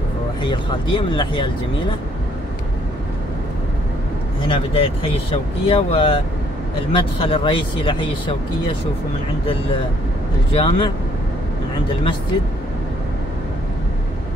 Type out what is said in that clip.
حي الخالدية من الأحياء الجميلة. هنا بداية حي الشوقية والمدخل الرئيسي لحي الشوقية. شوفوا من عند الجامع، من عند المسجد.